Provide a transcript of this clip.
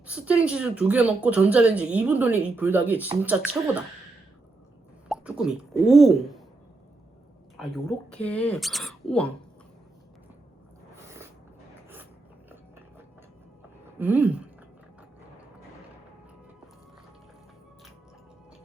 스트링 치즈 2개 넣고 전자레인지 2분 돌린 이 불닭이 진짜 최고다. 쭈꾸미. 오. 아, 요렇게. 우와.